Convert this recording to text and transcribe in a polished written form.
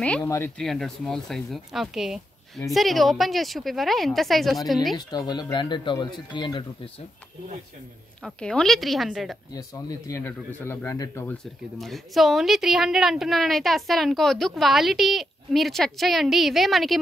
இது மாதிரி 300 small size. Okay sir, ఇది ఓపెన్ చేసి చూపివ్వరా? ఎంత సైజ్ వస్తుంది? Ladies towel, branded towels, 300 rupees. Okay, only 300. Yes, only 300 rupees. ಎಲ್ಲ బ్రాండెడ్ టవల్స్ இருக்கு இது மாதிரி. సో ఓన్లీ 300 అంటున్నానని అయితే అస్సలు అనుకోవద్దు. క్వాలిటీ మీరు చెక్ చేయండి. ఇవే మనకి.